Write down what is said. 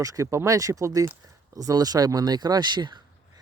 Трошки поменші плоди, залишаємо найкращі.